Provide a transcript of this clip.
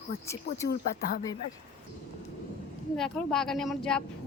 হচ্ছে, প্রচুর পাতা হবে এবার। দেখো বাগানে আমার যা।